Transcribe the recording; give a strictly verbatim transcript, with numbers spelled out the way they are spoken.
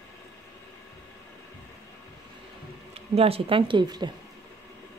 Gerçekten keyifli.